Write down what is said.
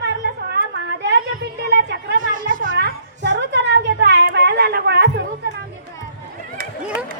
मारला 16, महादेवाच्या पिंडीला चक्र मारला 16, सरूचं नाव घेतो आहे बाया झाला गोळा, सरूचं नाव घेतो आहे.